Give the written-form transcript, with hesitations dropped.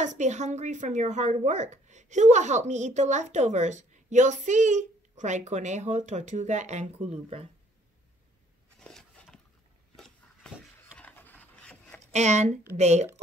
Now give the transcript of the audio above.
Must be hungry from your hard work. Who will help me eat the leftovers? You'll see, cried Conejo, Tortuga, and Culebra. And they